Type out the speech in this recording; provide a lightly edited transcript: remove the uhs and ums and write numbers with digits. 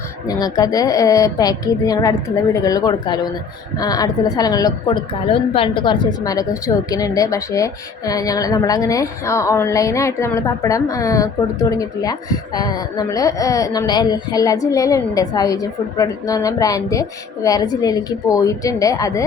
ഞങ്ങൾക്കത് പാക്ക് ചെയ്ത് ഞങ്ങളുടെ അടുത്തുള്ള വീടുകളിൽ കൊടുക്കാമല്ലോ എന്ന്, അടുത്തുള്ള സ്ഥലങ്ങളിലൊക്കെ കൊടുക്കാമല്ലോ എന്ന് പറഞ്ഞിട്ട് കുറച്ച് ചേച്ചിമാരൊക്കെ ചോദിക്കുന്നുണ്ട്. പക്ഷേ നമ്മളങ്ങനെ ഓൺലൈനായിട്ട് നമ്മൾ പപ്പടം കൊടുത്തു തുടങ്ങിയിട്ടില്ല. നമ്മൾ നമ്മുടെ എല്ലാ ജില്ലയിലുണ്ട് സായുജ്യം ഫുഡ് പ്രോഡക്റ്റ് എന്ന് പറഞ്ഞ ബ്രാൻഡ് വേറെ ജില്ലയിലേക്ക് പോയിട്ടുണ്ട്. അത്.